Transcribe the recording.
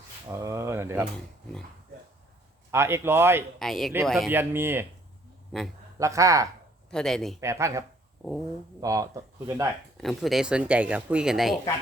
เออนั่นเดีครับ RX 100 ไอเอ็ก เลขทะเบียนมี นั่น ราคา เท่าใดนี่ 8,000ครับ โอ้ ต่อคุยกันได้ เอาผู้ใดสนใจก็คุยกันได้ โฟกัส